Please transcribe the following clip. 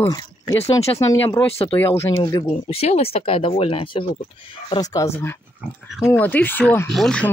Если он сейчас на меня бросится, то я уже не убегу. Уселась такая довольная, сижу тут, рассказываю. Вот, и все. Больше.